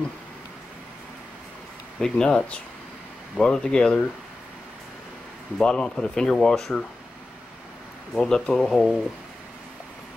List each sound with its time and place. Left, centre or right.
2.0 s speech: centre
5.6 s speech: centre
8.1 s speech: centre